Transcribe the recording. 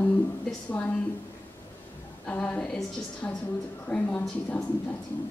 This one is just titled Chroma 2013.